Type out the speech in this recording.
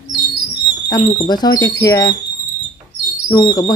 ต่ำก็บ่เซาจักเทื่อ นุ่งก็บ่